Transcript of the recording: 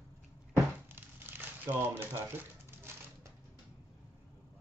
Dominic Hasek.